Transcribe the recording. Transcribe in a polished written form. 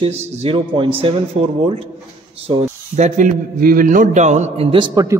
Is 0.74 volt. So that we will note down in this particular.